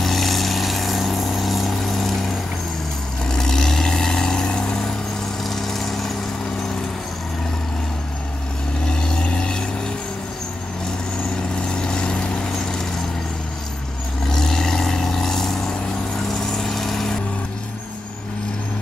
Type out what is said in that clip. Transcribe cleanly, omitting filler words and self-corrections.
(no speech)